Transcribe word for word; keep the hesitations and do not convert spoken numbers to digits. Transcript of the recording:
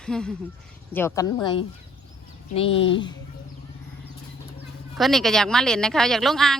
หยอกกันเมื่อย นี่ คนนี้ก็อยากมาเล่นนะคะ อยากลงอ่าง